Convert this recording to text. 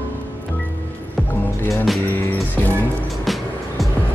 Kemudian di sini.